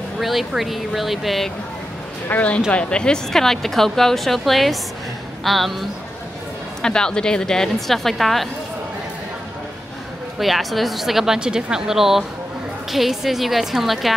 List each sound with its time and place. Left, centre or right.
0.2 s speech: centre
2.2 s speech: centre
10.4 s speech: centre